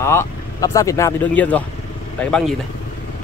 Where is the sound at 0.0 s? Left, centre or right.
Centre.